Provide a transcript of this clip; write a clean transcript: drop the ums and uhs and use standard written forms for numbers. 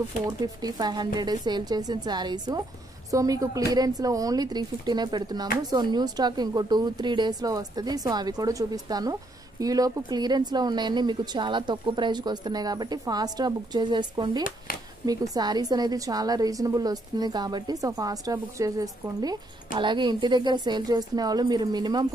450, 500 sale చేసిన saris. So మీకు క్లియరెన్స్లో only 350నే పెడుతున్నాము. So new stock ఇంకో 2-3 డేస్లో వస్తుంది. సో అవి కూడా చూపిస్తాను. ఈలోపు క్లియరెన్స్లో ఉన్నాయన్నీ మీకు చాలా తక్కువ ప్రైస్కి వస్తున్నాయి కాబట్టి ఫాస్ట్గా బుక్ చేసేసుకోండి. మీకు శారీస్ అనేది చాలా రీజనబుల్ వస్తుంది కాబట్టి సో ఫాస్ట్గా బుక్ చేసేసుకోండి. అలాగే ఇంటి దగ్గర సేల్ చేస్తున్న వాళ్ళు మీరు మినిమం